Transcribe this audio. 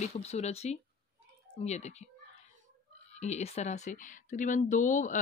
खूबसूरत सी, ये देखें, ये इस तरह से तकरीबन दो।